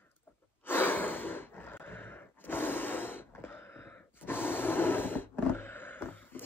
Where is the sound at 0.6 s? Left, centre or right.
Left.